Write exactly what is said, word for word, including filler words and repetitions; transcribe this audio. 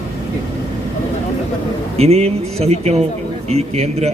ഇനിയും സഹിക്കണോ ഈ കേന്ദ്ര?